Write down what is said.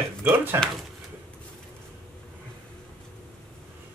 Go to town.